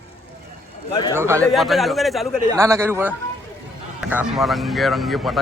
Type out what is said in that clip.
જો ખાલી પતંગ. ચાલુ કરે, ચાલુ કરે. ના ના, કર્યું પડે. આકાશમાં રંગે રંગી પતંગ.